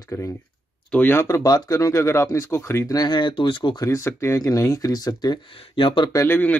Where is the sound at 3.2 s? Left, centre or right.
Left.